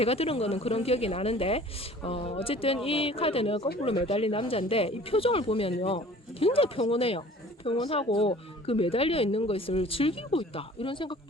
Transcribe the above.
제가 들은 거는 그런 기억이 나는데 어쨌든 이 카드는 거꾸로 매달린 남자인데 이 표정을 보면요, 굉장히 평온해요. 평온하고 그 매달려 있는 것을 즐기고 있다, 이런 생각도.